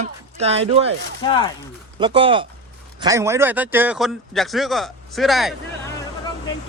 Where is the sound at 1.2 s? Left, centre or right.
Centre.